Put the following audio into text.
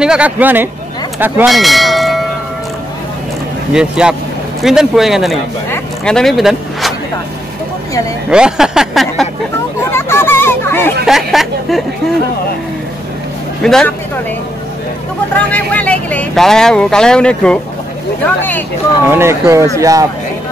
Ini kok kagungane? Kagungane iki. Nggih, siap. Pinten Bu ngenten iki? Ngenten iki pinten? Tuku ya, Le. Wah. Tuku ta, Le. Pinten? Tuku 2000 le iki, Le. 2000, 2000 nego. Yo nego. Oh, nego, siap.